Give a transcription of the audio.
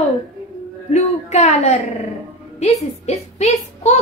Blue color. This is fish.